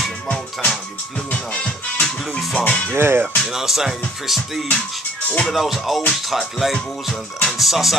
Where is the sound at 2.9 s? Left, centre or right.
Right.